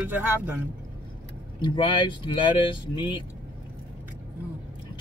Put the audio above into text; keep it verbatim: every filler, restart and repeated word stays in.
Does it have then? Rice, lettuce, meat. Mm.